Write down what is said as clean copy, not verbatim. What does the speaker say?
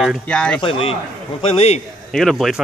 Yeah, I'm gonna play League. I'm gonna play League. You got a Blade.